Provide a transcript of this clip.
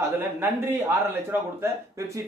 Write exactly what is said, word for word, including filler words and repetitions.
அதுல நன்றி ஆறரை லட்ச ரூபா கொடுத்த பெப்சி.